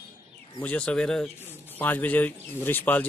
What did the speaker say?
मुझे सवेरे 5 बजे रिशपाल जी।